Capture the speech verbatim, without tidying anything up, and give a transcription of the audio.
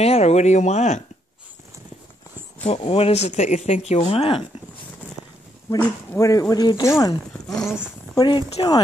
Matter? What do you want? What What is it that you think you want? What are you What are, what are you doing? What are you doing?